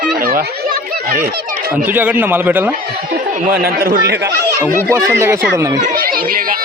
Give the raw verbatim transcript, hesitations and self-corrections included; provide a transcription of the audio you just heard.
अरे वा, अरे. आणि तुझ्याकडनं मला भेटेल ना? मग नंतर उरले का? उपवास संध्याकाळी सोडेल ना मी. उरले का?